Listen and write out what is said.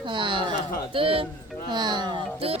하나, 둘, 하나, 둘.